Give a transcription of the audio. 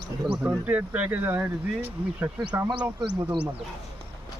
28 package అనేది మీ సస్యశ్యామలం అవుతుంది మొదలు మళ్ళీ.